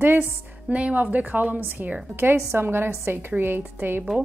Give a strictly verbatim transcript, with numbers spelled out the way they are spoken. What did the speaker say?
This name of the columns here. Okay, so I'm gonna say create table.